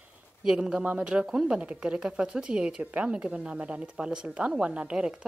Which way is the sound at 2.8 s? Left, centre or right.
Right.